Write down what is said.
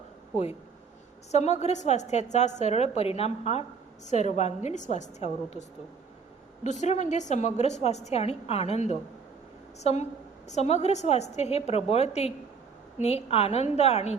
होय. समग्र स्वास्थ्याचा सरळ परिणाम हा सर्वांगीण स्वास्थ्यावर होत असतो. दुसरं म्हणजे समग्र स्वास्थ्य आणि आनंद. समग्र स्वास्थ्य हे प्रबळतेने आनंद आणि.